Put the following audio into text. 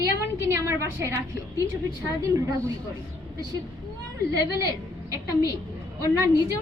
এমনকি নিয়ে আমার বাসায় রাখে, 300 ফিট সারাদিন ঘোরাঘুরি করে। তো সে কোন লেভেলের একটা মেয়ে, ওর না নিজেও।